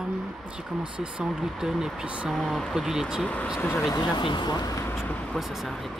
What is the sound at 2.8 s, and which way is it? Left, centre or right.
Speech, centre.